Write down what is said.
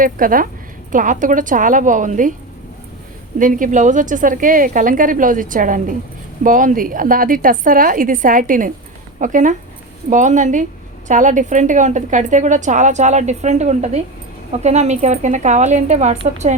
కదా, క్లాత్ కూడా చాలా బాగుంది. దీనికి బ్లౌజ్ వచ్చేసరికి కలంకారీ బ్లౌజ్ ఇచ్చాడండి, బాగుంది. అది టస్సరా, ఇది సాటిన్. ఓకేనా, బాగుందండి. చాలా డిఫరెంట్గా ఉంటుంది, కడితే కూడా చాలా చాలా డిఫరెంట్గా ఉంటుంది. ఓకేనా, మీకు ఎవరికైనా కావాలి అంటే వాట్సాప్ చేయండి.